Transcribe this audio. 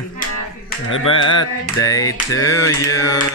Happy birthday to you.